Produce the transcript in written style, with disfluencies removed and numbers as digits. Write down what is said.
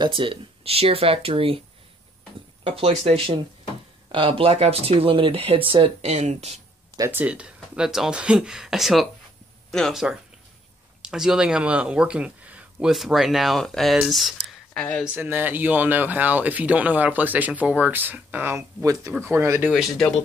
That's it. SHAREfactory, a PlayStation, Black Ops 2 limited headset, and that's it. That's all thing. That's all. No, sorry. That's the only thing I'm working with right now, as in that you all know how, if you don't know how the PlayStation 4 works, with the recording, how to do it is just double